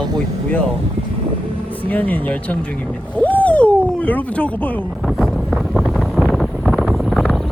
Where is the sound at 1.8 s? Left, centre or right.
Centre.